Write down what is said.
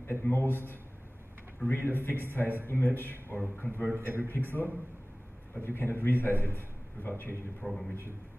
At most read a fixed size image or convert every pixel, but you cannot resize it without changing the program, which